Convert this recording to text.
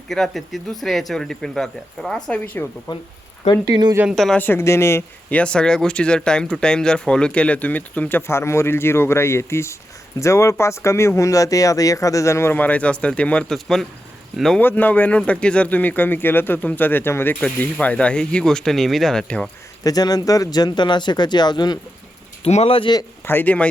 राहते ती दुसऱ्या याच्यावर डिपेंड राहते. तर असा विषय होतो. पण कंटिन्यू जंतनाशक देणे, या सगळ्या गोष्टी जर time to time जर फॉलो केल्या तुम्ही, तर तुमच्या फार्मवरील जी रोगराई आहे ती जवळपास कमी होऊन जाते. आता एखादं जनावर मारायचं असतं ते मरतंच, पण 90-99% जर तुम्ही कमी केलं तर तुमचा त्याच्यामध्ये कधीही फायदा आहे. ही गोष्ट नेहमी ध्यानात ठेवा. त्याच्यानंतर जंतनाशकाचे अजून तुम्हाला जे फायदे माहीत.